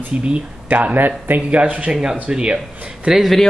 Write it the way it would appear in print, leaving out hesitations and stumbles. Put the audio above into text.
tb.net. Thank you guys for checking out this video. Today's video,